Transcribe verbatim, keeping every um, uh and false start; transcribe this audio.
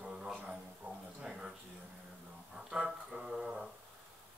Должны они выполнять, ну, игроки, я имею в виду. А так, э,